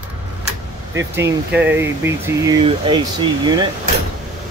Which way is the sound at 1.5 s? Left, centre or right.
Centre.